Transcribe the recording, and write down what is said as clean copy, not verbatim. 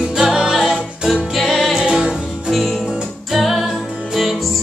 Life again. He done.